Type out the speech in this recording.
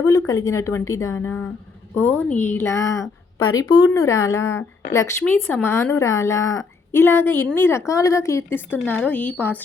కలిగినటువంటి దానా, ఓ నీలా, పరిపూర్ణురాల, లక్ష్మీ సమానురాల, ఇలాగ ఎన్ని రకాలుగా కీర్తిస్తున్నారో ఈ.